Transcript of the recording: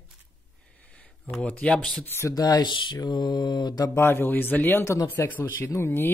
Вот, я бы сюда еще добавил изоленту на всякий случай. Ну, не